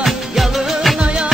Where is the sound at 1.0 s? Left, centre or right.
Right.